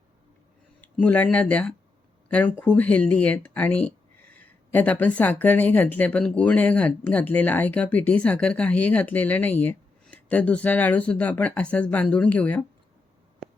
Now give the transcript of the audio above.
मुलांना द्या, कारण खूप हेल्दी आहेत आणि यात आपण साखर नाही घातली, आपण गूळ नाही घातलेला आहे किंवा पिठी साखर काहीही घातलेलं नाही आहे. तर दुसरा लाडूसुद्धा आपण असाच बांधून घेऊया.